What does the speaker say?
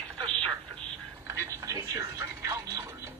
The surface. Its teachers and counselors.